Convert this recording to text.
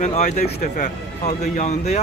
Mən ayda 3 dəfə xalqın yanındayam.